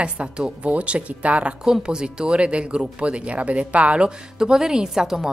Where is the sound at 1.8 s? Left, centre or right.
Right.